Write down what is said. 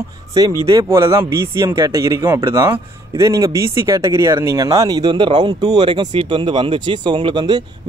Same இதே போல் தான் BCM கேட்டகிரிக்கும் அப்படி தான். இதே நீங்கள் பிசி கேட்டகரியாக இருந்தீங்கன்னா இது வந்து ரவுண்ட் 2 வரைக்கும் சீட் வந்து வந்துச்சு. ஸோ உங்களுக்கு வந்து